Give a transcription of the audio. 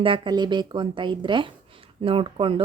ಕಲಿಬೇಕು ಅಂತ ಇದ್ದರೆ ನೋಡಿಕೊಂಡು.